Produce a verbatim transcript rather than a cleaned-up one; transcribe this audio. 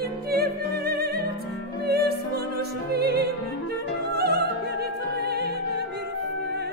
In die Welt, bis von schwebenden Augen die Träne mir fällt.